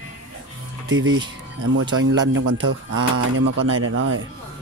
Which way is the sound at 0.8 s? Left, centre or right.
Right.